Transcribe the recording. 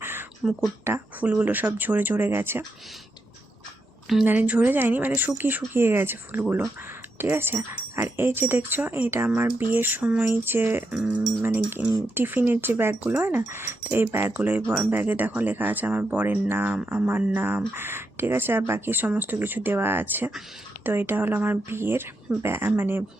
মুকুটটা, ফুলগুলো সব ঝরে ঝরে গেছে, মানে ঝরে যায়নি, মানে শুকিয়ে শুকিয়ে গেছে ফুলগুলো, ঠিক আছে। আর এই যে দেখছো, এটা আমার বিয়ের সময় যে মানে টিফিনের যে ব্যাগগুলো হয় না, তো এই ব্যাগগুলো, এই ব্যাগে দেখো লেখা আছে আমার বরের নাম, আমার নাম, ঠিক আছে, আর বাকি সমস্ত কিছু দেওয়া আছে। তো এটা হলো আমার বিয়ের মানে।